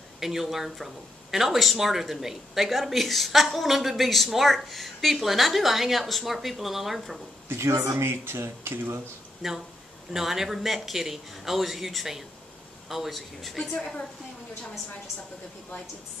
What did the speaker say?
And you'll learn from them. And always smarter than me. They got to be, I want them to be smart people. And I do. I hang out with smart people and I learn from them. Did you ever meet Kitty Wells? No. No, I never met Kitty. I was a huge fan. Always a huge fan. Was there ever a point when you were talking about surround yourself with good people? I did.